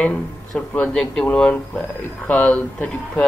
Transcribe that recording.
So project development equal 35.